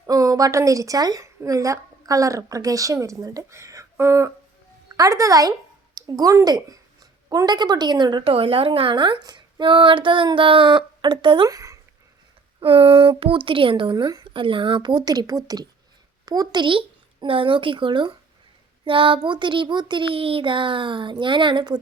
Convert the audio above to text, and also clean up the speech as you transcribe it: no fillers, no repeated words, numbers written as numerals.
Button തിരിച്ചാൽ നല്ല colour പ്രകാശം വരുന്നുണ്ട്. അടുത്തതായി ഗുണ്ടൊക്കെ പൊട്ടിക്കുന്നുണ്ട് കേട്ടോ, എല്ലാവരും കാണാം. അടുത്തത് എന്താ? അടുത്തതും പൂത്തിരിയാന്ന് തോന്നുന്നു. അല്ല, പൂത്തിരി പൂത്തിരി പൂത്തിരി. ഇതാ നോക്കിക്കോളൂ. ഇതാ പൂത്തിരി പൂത്തിരി. ഇതാ ഞാനാണ്.